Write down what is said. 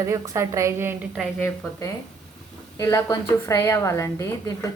అది ఒకసారి ట్రై చేయండి. ట్రై చేయకపోతే ఇలా కొంచెం ఫ్రై అవ్వాలండి. దీంట్లో.